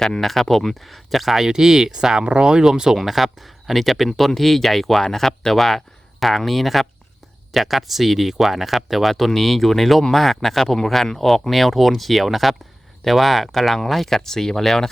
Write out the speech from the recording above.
กันนะครับผมจะขายอยู่ที่ 300 รวมส่งนะครับ อันนี้จะเป็นต้นที่ใหญ่กว่านะครับ แต่ว่าทางนี้นะครับ จะกัดสีดีกว่านะครับ แต่ว่าต้นนี้อยู่ในร่มมากนะครับ ผมทุกท่านออกแนวโทนเขียวนะครับ แต่ว่ากำลังไล่กัดสีมาแล้วนะ